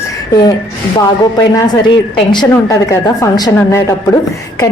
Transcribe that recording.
బాగోపోయినా సరే టెన్షన్ ఉంటుంది కదా ఫంక్షన్ అనేటప్పుడు. కానీ.